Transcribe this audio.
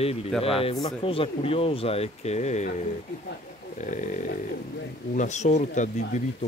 Terrazze. Una cosa curiosa è che una sorta di diritto.